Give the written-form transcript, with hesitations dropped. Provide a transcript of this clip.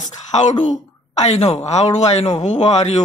How do I know? How do I know? Who are you?